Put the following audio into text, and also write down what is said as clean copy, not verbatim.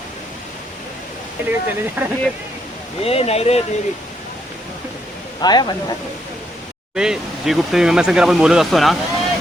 ये नाही रे तेरी. आया म्हणतात. ते जे गुप्त भीमाशंकर आपण बोलत असतो ना.